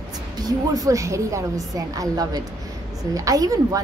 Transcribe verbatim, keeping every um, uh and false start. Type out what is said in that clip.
It's beautiful, heady kind of a scent. I love it. So yeah, I even won.